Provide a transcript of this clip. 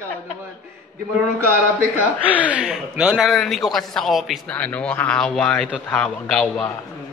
Ikaw naman. Di marunong ka Arabic, ha? No, narinig ko kasi sa office na ano, hawa, ito't hawa, gawa.